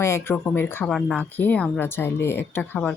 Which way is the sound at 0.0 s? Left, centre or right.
Centre.